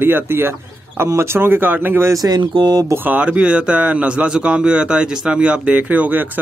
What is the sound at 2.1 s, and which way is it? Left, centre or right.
Speech, right.